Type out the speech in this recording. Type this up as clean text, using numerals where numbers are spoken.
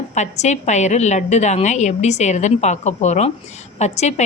பச்சை பயிறு லட்டு தாங்க எப்படி செய்கிறதுன்னு பார்க்க போகிறோம். பச்சை.